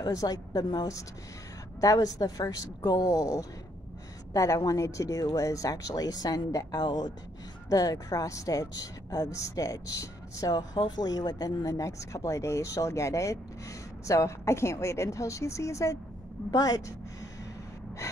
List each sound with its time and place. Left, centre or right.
0.1 s speech: left
1.8 s speech: left
7.7 s speech: left
10.5 s speech: left
16.4 s speech: left